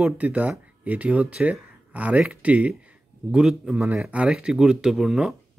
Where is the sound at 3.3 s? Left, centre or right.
Centre.